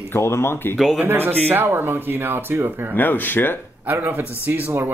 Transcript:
Golden Monkey. Golden Monkey. And there's a sour monkey now, too, apparently. No shit. I don't know if it's a seasonal or